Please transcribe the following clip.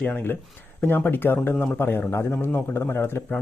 ചെയ്യുകയാണെങ്കിൽ, ഇപ്പം ഞാൻ പഠിക്കാറുണ്ടെന്ന് നമ്മൾ പറയാറുണ്ട്. ആദ്യം നമ്മൾ നോക്കേണ്ടത് മലയാളത്തിൽ എപ്പോഴാണ്.